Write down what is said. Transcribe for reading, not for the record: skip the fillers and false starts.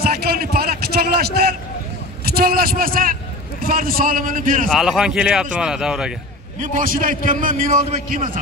Законный пара quchoqlashtir. Quchoqlashmasa fardi solimini berasan. Alixon kelyapti mana davraga. Men boshida aytganman, men oldimga kelmasan.